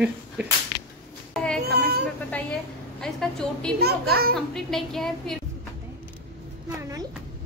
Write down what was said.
है कमेंट्स में बताइए। और इसका चोटी भी होगा, कंप्लीट नहीं किया है फिर।